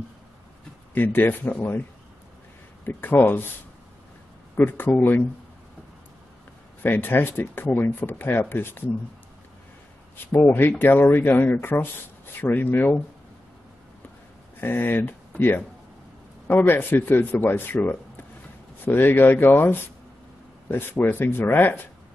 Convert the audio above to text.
Indefinitely, because good cooling, fantastic cooling for the Powerpiston, small heat gallery going across, 3 mil, and yeah, I'm about 2/3 of the way through it. So there you go, guys, that's where things are at.